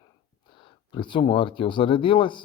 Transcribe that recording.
При цьому Артіо зарядилась.